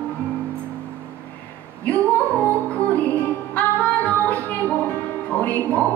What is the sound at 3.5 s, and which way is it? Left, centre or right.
Music, centre.